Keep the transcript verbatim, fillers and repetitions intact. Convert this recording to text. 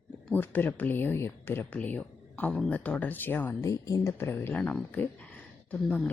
முற்பிறப்புலேயோ எப்பிறப்புலேயோ அவங்க தொடர்ச்சியாக வந்து இந்த பிறவியில் நமக்கு துன்பங்களை.